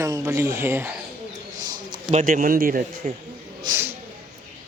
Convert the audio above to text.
બલી હે, બધે મંદિર જ છે.